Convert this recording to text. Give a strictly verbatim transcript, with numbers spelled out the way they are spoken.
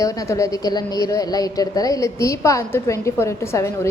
ದೇವ್ರನ್ನ ತೊಳೆಯೋದಕ್ಕೆಲ್ಲ ನೀರು ಎಲ್ಲ ಇಟ್ಟಿರ್ತಾರೆ. ಇಲ್ಲಿ ದೀಪ ಅಂತೂ twenty four into seven ಉರಿ.